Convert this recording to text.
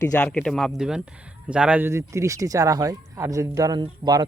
Jar কেটে মাপ দিবেন। যারা যদি 30টি চারা হয়, আর যদি ধরেন 12।